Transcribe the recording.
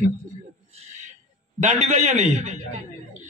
ডান্ডি দাইয়া নি?